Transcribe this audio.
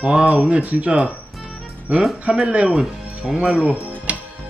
와, 오늘 진짜, 응? 카멜레온 정말로.